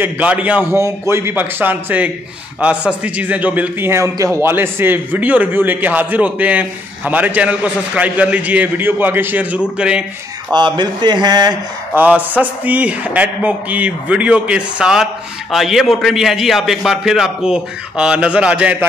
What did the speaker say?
गाड़ियां हों, कोई भी पाकिस्तान से सस्ती चीज़ें जो मिलती हैं उनके हवाले से वीडियो रिव्यू लेके हाजिर होते हैं। हमारे चैनल को सब्सक्राइब कर लीजिए, वीडियो को आगे शेयर ज़रूर करें। मिलते हैं सस्ती एटमो की वीडियो के साथ। ये मोटरें भी हैं जी, आप एक बार फिर आपको नज़र आ जाएं।